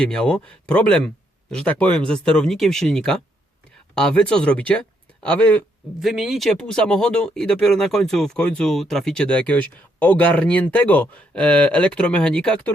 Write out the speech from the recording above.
Miało problem, że tak powiem, ze sterownikiem silnika, a wy co zrobicie? A wy wymienicie pół samochodu i dopiero na końcu, w końcu traficie do jakiegoś ogarniętego elektromechanika, który